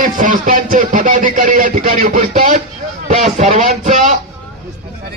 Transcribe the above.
संस्थांचे पदाधिकारी या ठिकाणी उपस्थित आहेत. त्या सर्वांचं.